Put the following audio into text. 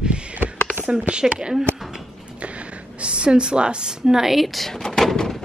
Some chicken since last night.